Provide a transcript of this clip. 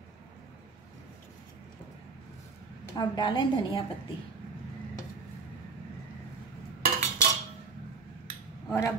अब डालें धनिया पत्ती और अब।